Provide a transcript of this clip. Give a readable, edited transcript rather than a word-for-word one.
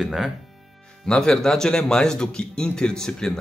Na verdade, ela é mais do que interdisciplinar.